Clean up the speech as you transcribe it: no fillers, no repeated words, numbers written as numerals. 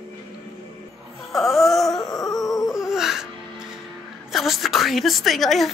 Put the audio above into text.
Oh, that was the greatest thing I have